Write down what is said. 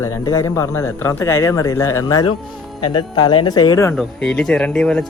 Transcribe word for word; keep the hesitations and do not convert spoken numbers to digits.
രണ്ട് കാര്യം പറഞ്ഞത് എത്രാമത്തെ കാര്യമാണെന്നറിയില്ല. എന്നാലും എന്റെ തലേന്റെ സൈഡ് കണ്ടോ, എലി ചിരണ്ടി പോലെ.